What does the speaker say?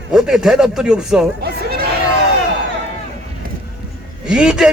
어떻게 대답들이 없어? 맞습니다. 이재.